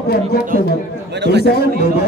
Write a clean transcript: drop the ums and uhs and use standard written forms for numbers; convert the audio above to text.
Quên chắc khu vực. Tỷ số 14.